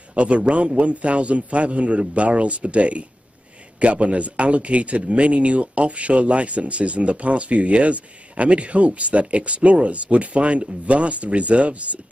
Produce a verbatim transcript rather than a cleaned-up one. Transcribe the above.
Of around one thousand five hundred barrels per day. Gabon has allocated many new offshore licenses in the past few years amid hopes that explorers would find vast reserves.